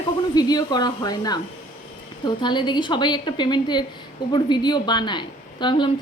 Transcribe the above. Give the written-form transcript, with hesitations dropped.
কখনো ভিডিও করা হয় না। তো তাহলে দেখি সবাই একটা পেমেন্টের উপর ভিডিও বানায়, তো আমি ভাবলাম।